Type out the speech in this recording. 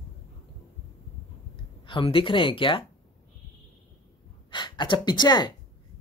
हम दिख रहे हैं क्या? अच्छा पीछे आए।